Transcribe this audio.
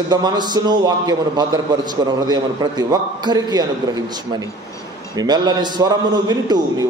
సిద్ధ మనస్సును, వాక్యమును భద్రపరుచుకున్న హృదయమును ప్రతి ఒక్కరికి అనుగ్రహించమని, మీ మెల్లని స్వరమును వింటూ మీ